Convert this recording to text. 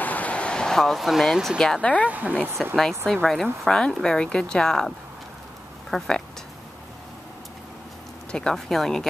Pulls them in together and they sit nicely right in front. Very good job. Perfect. Take off heeling again.